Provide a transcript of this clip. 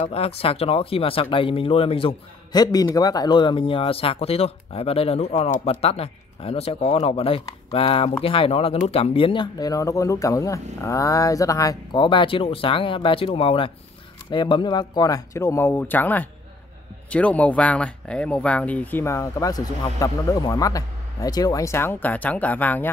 Các bác sạc cho nó, khi mà sạc đầy thì mình lôi ra mình dùng, hết pin thì các bác lại lôi và mình sạc có thế thôi. Đấy, và đây là nút on off bật tắt này. Đấy, nó sẽ có on off ở đây. Và một cái hay nó là cái nút cảm biến nhá. Đây nó có nút cảm ứng này. Đấy, rất là hay. Có 3 chế độ sáng, 3 chế độ màu này. Đây em bấm cho bác coi này, chế độ màu trắng này, chế độ màu vàng này. Đấy, màu vàng thì khi mà các bác sử dụng học tập nó đỡ mỏi mắt này. Đấy, chế độ ánh sáng cả trắng cả vàng nhá.